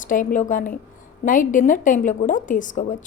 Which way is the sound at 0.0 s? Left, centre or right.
Left.